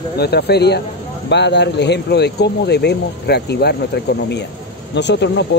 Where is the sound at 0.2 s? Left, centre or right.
Left.